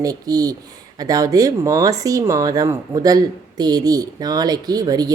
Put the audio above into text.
இன்னைக்கு, அதாவது மாசி மாதம் முதல் தேதி நாளைக்கு வருகிறது.